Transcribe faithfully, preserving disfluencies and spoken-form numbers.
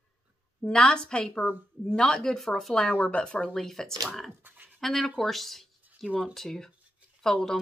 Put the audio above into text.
Nice paper, not good for a flower, but for a leaf it's fine. And then, of course, you want to fold on.